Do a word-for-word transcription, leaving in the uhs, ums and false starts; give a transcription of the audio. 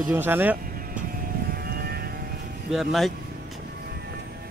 Ujung sana yuk, biar naik.